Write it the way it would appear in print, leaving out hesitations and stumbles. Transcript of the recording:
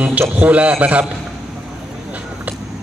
จบคู่แรกนะครับ